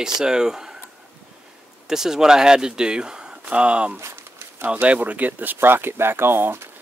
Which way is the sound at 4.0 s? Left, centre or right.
Right.